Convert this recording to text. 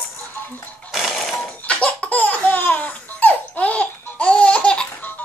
(no speech)